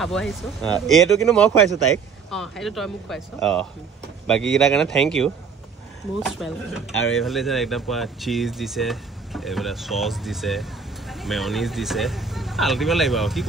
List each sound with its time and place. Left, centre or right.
0.0 s speech: centre